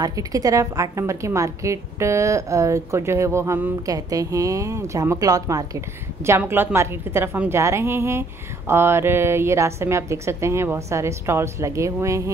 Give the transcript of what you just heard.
Market की तरफ। 8 number की मार्केट को जो है वो हम कहते हैं Jama cloth market. Jama cloth market की तरफ हम जा रहे हैं और ये रास्ते में आप देख सकते हैं बहुत सारे स्टॉल्स लगे हुए हैं।